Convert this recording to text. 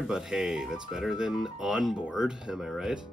But hey, that's better than on board, am I right?